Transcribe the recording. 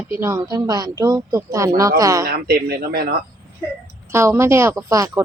พี่น้องทั้งบ้านทุกทุกท่านเนาะค่ะ น้ำเต็มเลยเนาะแม่เนาะ เข้ามาแล้วก็ฝากกด